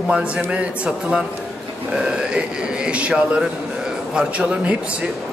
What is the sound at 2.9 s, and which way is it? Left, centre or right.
A man's voice, centre.